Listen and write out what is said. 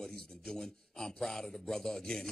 What he's been doing. I'm proud of the brother. Again,